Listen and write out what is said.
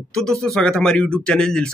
तो दोस्तों स्वागत है हमारे YouTube channel.